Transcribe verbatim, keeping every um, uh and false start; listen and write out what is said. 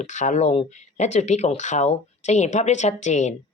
ขาลง และจุดพีคของเขาจะเห็นภาพได้ชัดเจน